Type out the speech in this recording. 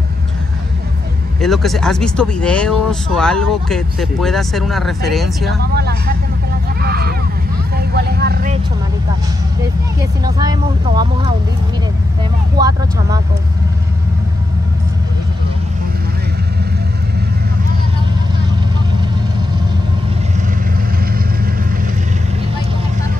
Es lo que se, ¿has visto videos o algo que te pueda hacer una referencia? Vamos a lanzar, tenemos que lanzarlo de una. Igual es arrecho, marica. Que si no sabemos, nos vamos a hundir. Miren, tenemos 4 chamacos.